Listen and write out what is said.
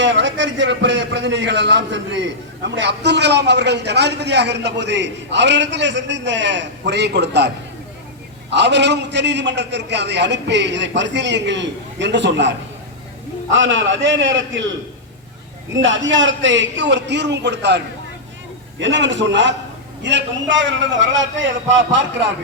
வழக்கறிஞர் பிரதிநிதிகள் எல்லாம் சென்று நம்முடைய அப்துல் கலாம் அவர்கள் ஜனாதிபதியாக இருந்தபோது அவரிடத்திலே சென்று இந்த குறையை கொடுத்தார். அவர்களும் உச்சநீதிமன்றத்திற்கு அதை அனுப்பி இதை பரிசீலியுங்கள் என்று சொன்னார். ஆனால் அதே நேரத்தில் இந்த அதிகாரத்தைக்கு ஒரு தீர்வும் கொடுத்தார்கள். என்னவென்று சொன்னால், இதற்கு முன்பாக நடந்த வரலாற்றை அதை பார்க்கிறார்கள்.